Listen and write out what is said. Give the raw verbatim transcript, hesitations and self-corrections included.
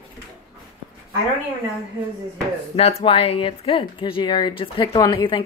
I don't even know whose is whose. That's why it's good, because you just pick the one that you think.